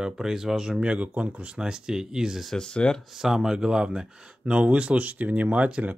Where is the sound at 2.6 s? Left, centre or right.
Centre.